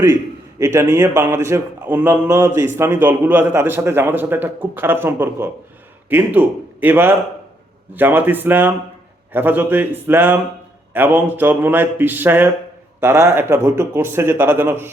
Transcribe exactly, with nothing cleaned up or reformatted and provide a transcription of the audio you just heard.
এটা নিয়ে বাংলাদেশের অন্যান্য যে ইসলামী দলগুলো আছে তাদের সাথে জামাতের সাথে একটা খুব খারাপ সম্পর্ক। কিন্তু এবার জামাত ইসলাম, হেফাজতে ইসলাম এবং চরমোনাই পীর সাহেব তারা একটা বৈঠক করছে যে তারা যেন।